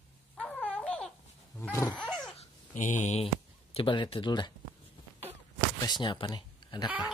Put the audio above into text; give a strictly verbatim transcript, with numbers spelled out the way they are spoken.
Ih, coba lihat dulu dah. Face-nya apa nih? Adakah?